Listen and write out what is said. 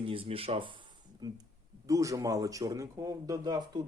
Змішав, дуже мало чорненького додав тут.